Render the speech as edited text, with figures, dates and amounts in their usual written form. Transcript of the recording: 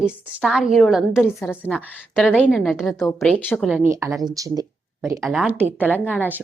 Star హీరోలందరి సరసన తనదైన నటనతో ప్రేక్షకులని అలరించింది. మరి అలాంటి తెలంగాణ.